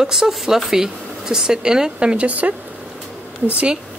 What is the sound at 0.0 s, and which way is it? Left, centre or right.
Speech, centre.